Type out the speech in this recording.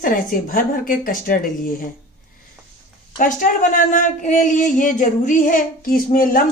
तरह से भर भर के कस्टर्ड लिए हैं। कस्टर्ड बनाना के लिए ये ज़रूरी है कि इसमें लम्स।